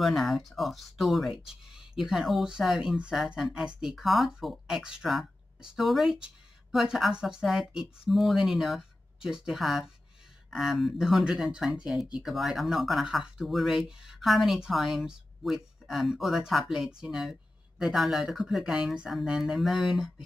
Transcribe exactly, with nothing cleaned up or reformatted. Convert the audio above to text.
Run out of storage. You can also insert an S D card for extra storage, but as I've said, it's more than enough just to have um, the hundred and twenty-eight gigabyte. I'm not gonna have to worry how many times with, um, other tablets, you know, they download a couple of games and then they moan.